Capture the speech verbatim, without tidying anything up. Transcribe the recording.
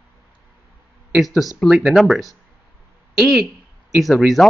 is to split the numbers. eight is a result.